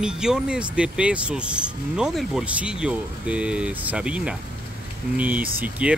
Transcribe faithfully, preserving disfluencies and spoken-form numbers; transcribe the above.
Millones de pesos, no del bolsillo de Sabina, ni siquiera.